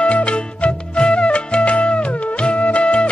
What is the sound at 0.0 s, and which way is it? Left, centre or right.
Music, left.